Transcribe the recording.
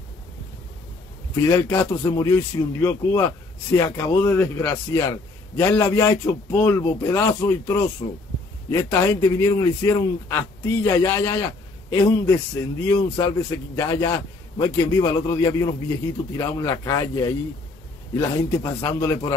Fidel Castro se murió y se hundió Cuba, se acabó de desgraciar. Ya él la había hecho polvo, pedazo y trozo. Y esta gente vinieron y le hicieron astilla, ya. Es un descendido, un sálvese, ya. No hay quien viva. El otro día vi unos viejitos tirados en la calle ahí. Y la gente pasándole por